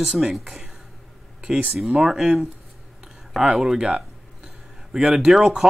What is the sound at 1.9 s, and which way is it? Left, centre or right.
Speech, centre.